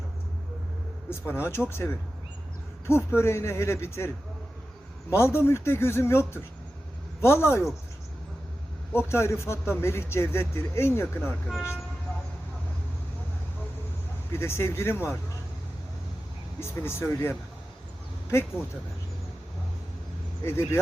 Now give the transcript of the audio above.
Ispanağı çok severim. Puf böreğine hele biterim. Malda mülkte gözüm yoktur. Vallahi yoktur. Oktay Rıfat'la Melih Cevdet'tir en yakın arkadaşlarım. Bir de sevgilim vardır. İsmini söyleyemem. Pek muteber. Edebiyat.